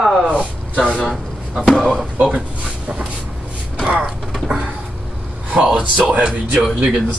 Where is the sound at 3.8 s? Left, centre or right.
Centre.